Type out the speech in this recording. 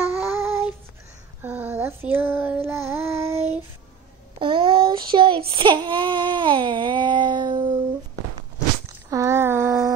All of your life. Oh, show yourself.